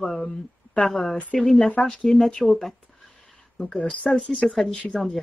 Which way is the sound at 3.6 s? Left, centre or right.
Left.